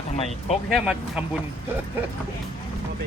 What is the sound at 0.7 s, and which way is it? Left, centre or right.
Speech, centre.